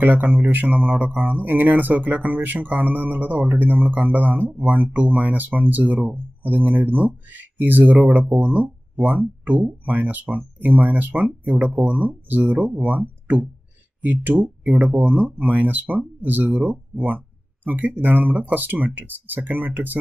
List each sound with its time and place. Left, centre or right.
0.0 s speech: right
9.0 s speech: centre
9.4 s speech: right
12.5 s speech: right